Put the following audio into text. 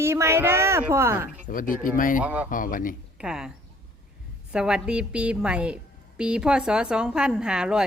ปีใหม่เด้อพ่อ สวัสดีปีใหม่พ่อวันนี้ ค่ะ สวัสดีปีใหม่ ปีพ.ศ.